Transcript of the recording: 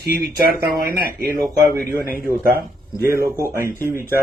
વિચારતા હોય ને એ લોકો આ વિડીયો નહીં જોતા. જે લોકો અહીંથી વિચાર.